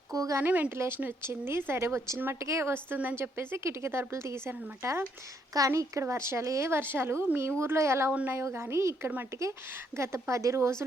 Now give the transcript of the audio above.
ఎక్కువగానే వెంటిలేషన్ వచ్చింది. సరే వచ్చిన మట్టుకే వస్తుందని చెప్పేసి కిటికీ తలుపులు తీసానమాట. కానీ ఇక్కడ వర్షాలే వర్షాలు. మీ ఊర్లో ఎలా ఉన్నాయో కానీ ఇక్కడ మట్టుకి గత 10 రోజుల.